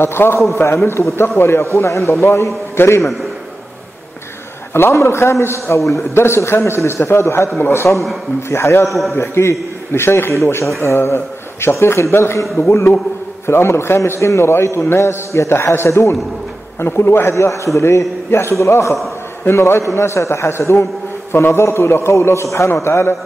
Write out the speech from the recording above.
أتقاكم، فعملت بالتقوى لأكون عند الله كريما. الأمر الخامس أو الدرس الخامس اللي استفاده حاتم الأصم في حياته بيحكيه لشيخه اللي هو شقيق البلخي، بيقول له في الأمر الخامس: إن رأيت الناس يتحاسدون، أن كل واحد يحسد الإيه؟ يحسد الآخر. إن رأيت الناس يتحاسدون فنظرت إلى قول الله سبحانه وتعالى.